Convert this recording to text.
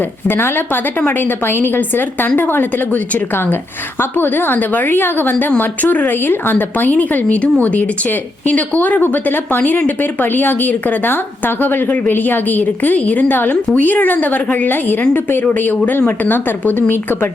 இதனால பதட்டமடைந்த பயணிகள் சிலர் தண்டவாளத்துல குதிச்சிருக்காங்க. அப்போது அந்த வழியாக வந்த மற்றொரு ரயில் அந்த பயணிகள் மீது மோதிடுச்சு. இந்த கோர விபத்துல 12 பேர் பலியாகி இருக்கிறதா தகவல்கள் வெளியாகி இருக்கு. இருந்தாலும் உயிரிழந்தவர்கள்ல 2 பேருடைய உடல் மட்டும்தான் தற்போது மீட்கப்பட்டு.